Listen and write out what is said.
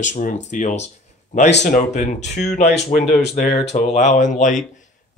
This room feels nice and open. Two nice windows there to allow in light.